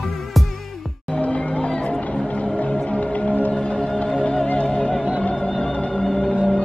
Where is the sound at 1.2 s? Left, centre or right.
Left.